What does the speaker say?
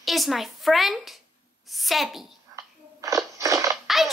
Is my friend Sebby. I